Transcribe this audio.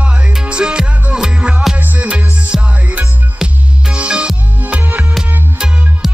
Together we rise in His sight.